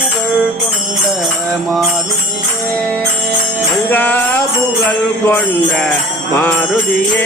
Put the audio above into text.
புகழ் கொண்ட மாருதியே. மங்கா புகழ் கொண்ட மாருதியே.